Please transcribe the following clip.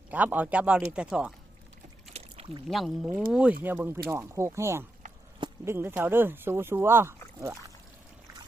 จับเอา จับเอาเลยตาทอง ยังมุ้ย เนี่ยเบิ่งพี่น้อง โคกแฮง ดึงเด้อเฒ่าเด้อ สู้ๆ เอา เออ